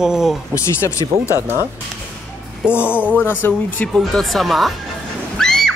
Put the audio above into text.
Musíš se připoutat, ne? Oh, ona se umí připoutat sama?